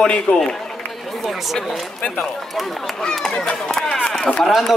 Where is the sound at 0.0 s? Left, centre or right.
Centre.